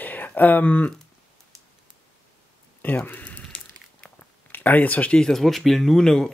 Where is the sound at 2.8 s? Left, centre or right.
Left.